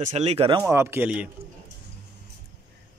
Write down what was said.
तसल्ली कर रहा हूँ आपके लिए।